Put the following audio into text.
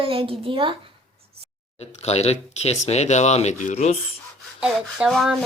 Böyle gidiyor. Evet, Kayra, kesmeye devam ediyoruz. Evet, devam.